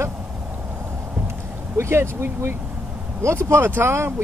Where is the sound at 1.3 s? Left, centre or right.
Right.